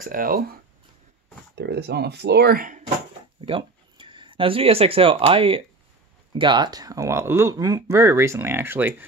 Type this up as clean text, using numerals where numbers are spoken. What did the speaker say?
XL. Throw this on the floor. There we go. Now, the 3DS XL I got a while, a little, very recently actually.